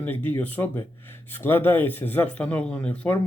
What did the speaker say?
Дій особи складається за встановленою формою.